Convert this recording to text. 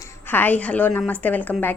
Hi, hello, నమస్తే, welcome back.